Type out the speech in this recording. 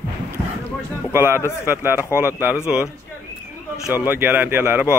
Buqalarning sifatlari, holatlari zo'r. Inshaalloh garantiyalari bor.